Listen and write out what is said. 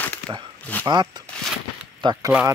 do mato. Tá claro.